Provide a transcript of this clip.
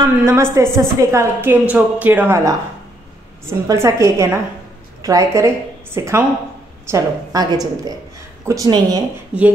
नमस्ते, सत श्री अकाल, केम छो, केड़ो हाला। सिंपल सा केक है ना, ट्राई करें, सिखाऊं, चलो आगे चलते हैं। कुछ नहीं है, ये।